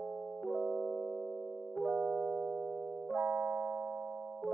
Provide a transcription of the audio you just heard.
(no speech)